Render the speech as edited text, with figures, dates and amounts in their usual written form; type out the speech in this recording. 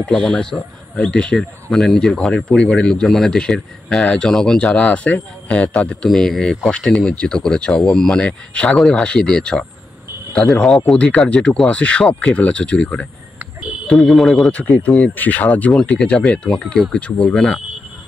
বানাইছো, দেশের মানে নিজের ঘরের পরিবারের লোকজন, মানে দেশের জনগণ যারা আছে, তাদের তুমি কষ্টে নিমজ্জিত করেছ, ও মানে সাগরে ভাসিয়ে দিয়েছ। তাদের হক অধিকার যেটুকু আছে সব খেয়ে ফেলেছো চুরি করে। তুমি কি মনে করেছো কি তুমি সারা জীবন টিকে যাবে, তোমাকে কেউ কিছু বলবে না?